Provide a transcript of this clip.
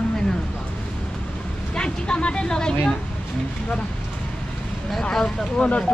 त्यहाँ टिका मात्रै लगाइदियो।